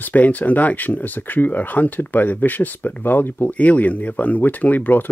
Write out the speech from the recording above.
Suspense and action as the crew are hunted by the vicious but valuable alien they have unwittingly brought